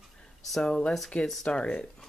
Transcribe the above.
So let's get started.